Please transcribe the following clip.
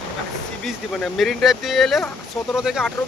Sea beach দিয়ে মানে marine drive দিয়ে এলে 17 থেকে 18।